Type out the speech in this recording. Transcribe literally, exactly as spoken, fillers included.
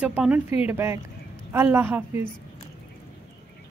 پَنُن فیٖڈبیک۔ اللہ حافظ۔